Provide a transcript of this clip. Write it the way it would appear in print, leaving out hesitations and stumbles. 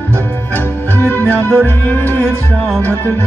Cât ne-am dorit și-am întâlnit.